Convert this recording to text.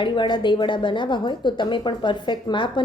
જાળીવાળા દહીંવડા બનાવવા હોય તો તમે પણ પરફેક્ટ માપ.